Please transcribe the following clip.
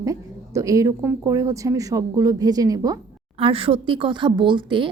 তো এইরকম করে হচ্ছে আমি সবগুলো ভেজে নেব। আর সত্যি কথা বলতে